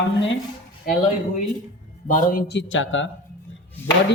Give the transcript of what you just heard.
সামনে alloy wheel, 12 ইঞ্চির চাকা, বডি।